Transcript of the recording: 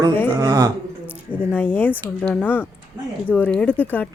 இது நான் ஏன் சொல்கிறேன்னா, இது ஒரு எடுத்துக்காட்டு.